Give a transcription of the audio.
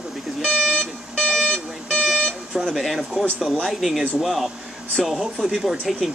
Because you have even heavier rain coming down right in front of it, and of course the lightning as well. So hopefully people are taking